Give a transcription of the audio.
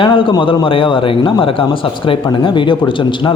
சேனலுக்கு முதல் முறையாக வர்றீங்கன்னா மறக்காமல் சப்ஸ்கிரைப் பண்ணுங்கள். வீடியோ பிடிச்சிருந்துச்சுன்னா.